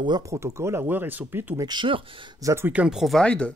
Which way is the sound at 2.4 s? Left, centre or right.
Right.